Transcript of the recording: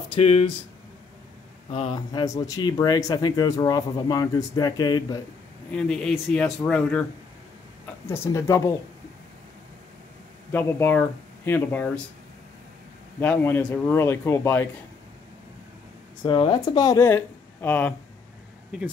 F2s, has Lachie brakes. I think those were off of a Mongoose Decade, but and the ACS rotor, just in the double bar handlebars. That one is a really cool bike. So that's about it. You can